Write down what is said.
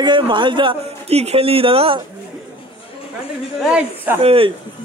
মাছটা কি খেলি দাদা? এই।